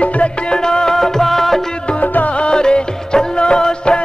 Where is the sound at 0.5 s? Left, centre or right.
Centre.